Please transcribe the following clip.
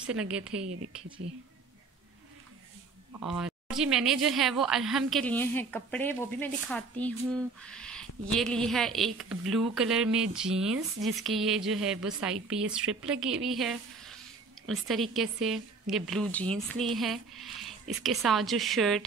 से लगे थे, ये देखिए जी। और जी मैंने जो है वो अरहम के लिए हैं कपड़े, वो भी मैं दिखाती हूँ। ये ली है एक ब्लू कलर में जीन्स, जिसके ये जो है वो साइड पे ये स्ट्रिप लगी हुई है इस तरीके से। ये ब्लू जीन्स ली है, इसके साथ जो शर्ट।